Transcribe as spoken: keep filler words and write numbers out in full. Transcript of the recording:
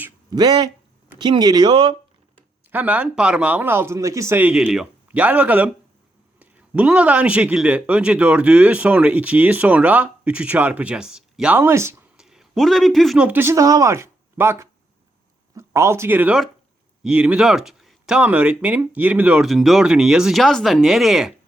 Ve kim geliyor? Hemen parmağımın altındaki sayı geliyor. Gel bakalım. Bununla da aynı şekilde önce dördü, sonra ikiyi, sonra üçü çarpacağız. Yalnız burada bir püf noktası daha var. Bak, altı kere dört yirmi dört. Tamam öğretmenim, yirmi dördün dördünü yazacağız da nereye?